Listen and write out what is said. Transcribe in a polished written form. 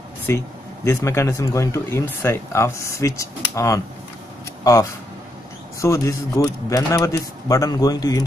See, this mechanism going to inside, off, switch on, off. So this is go whenever this button going to